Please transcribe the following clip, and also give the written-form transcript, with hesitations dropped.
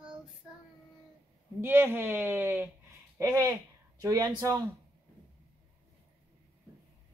耶嘿，嘿嘿，做烟囱。